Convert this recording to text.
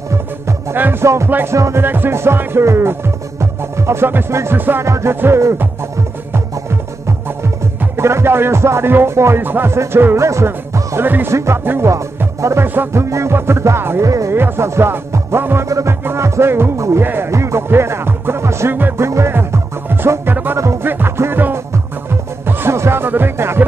And some flex on the next inside crew. Outside Mr. Mix inside 102. You're gonna Gary inside the York boys, pass it to. Listen, let me see rap you up. But the best up to you, up to the top. Yeah, yes, I stop. I'm gonna make you rock, say, ooh, yeah, you don't care now. Gonna mash you everywhere. So get about to move it, I can't on. Still sound on the big now. Get